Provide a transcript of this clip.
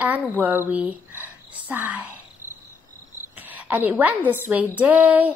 and worry. Sigh. And it went this way day